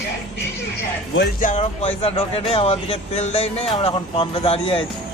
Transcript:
বলছে এখনো পয়সা ঢোকে নেই, আমাদেরকে তেল দেয় নেই, আমরা এখন পাম্পে দাঁড়িয়ে আছি।